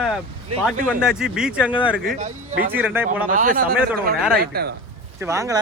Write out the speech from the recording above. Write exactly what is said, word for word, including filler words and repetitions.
பாட்டு வந்தாச்சு. பீச் அங்கே தான் இருக்கு. பீச்சுக்கு ரெண்டாയി போலாம். ஃபர்ஸ்ட் சமையல் தொடங்குவோம், நேரம் ஆயிட்டு. சரி வாங்கல.